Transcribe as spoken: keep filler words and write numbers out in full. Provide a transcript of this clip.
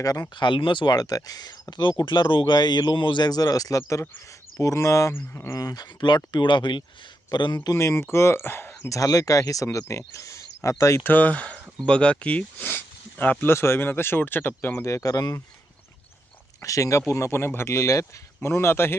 कारण खालूनच वाढत आहे. आता तो कुठला रोग आहे? येलो मोझॅक जर असला तर पूर्ण प्लॉट पिवळा होईल, परंतु नेमकं झालं काय हे समजत नाही. आता इथं बघा की आपलं सोयाबीन आता शेवटच्या टप्प्यामध्ये आहे, कारण शेंगा पूर्णपणे भरलेल्या आहेत, म्हणून आता हे.